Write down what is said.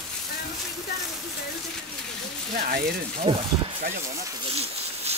Air.